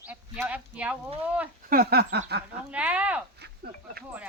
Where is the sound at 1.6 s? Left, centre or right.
Right.